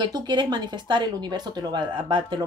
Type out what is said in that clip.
Que tú quieres manifestar, el universo te lo va